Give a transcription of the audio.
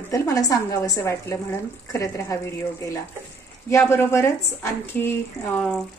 मला सांगावंसं वाटलं म्हणून खरं तर हा व्हिडिओ केला. याबरोबरच आणखी.